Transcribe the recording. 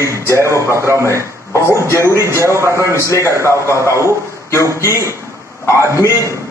जैव प्रक्रम है, बहुत जरूरी जैव प्रक्रम इसलिए कहता हूं क्योंकि आदमी।